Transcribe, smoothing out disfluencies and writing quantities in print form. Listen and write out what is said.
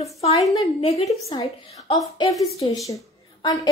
To find the negative side of every situation. And